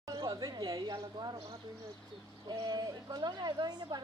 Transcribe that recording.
Δεν καίει, αλλά το άρωμά του είναι εξαιρετικό. Η κολόνα εδώ είναι.